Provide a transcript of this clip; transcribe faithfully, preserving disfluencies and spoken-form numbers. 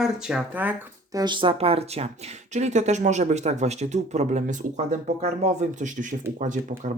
Tak? Też zaparcia. Czyli to też może być tak właśnie tu problemy z układem pokarmowym, coś tu się w układzie pokarmowym.